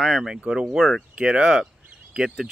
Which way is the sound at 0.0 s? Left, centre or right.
Centre.